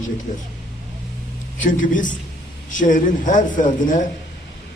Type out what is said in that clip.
Çünkü biz şehrin her ferdine.